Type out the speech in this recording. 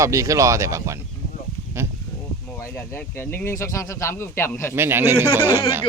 อบนี้คือรอแต่ว่าขวัญ โอ้ บ่ไหวแล้ว แก 1 1 2 2 3 3 คือแต้มเลย แม่นหยัง 1 1 2 2 3